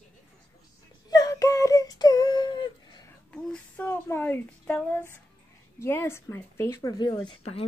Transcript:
Look at his teeth! What's up, my fellas? Yes, my face reveal is finally.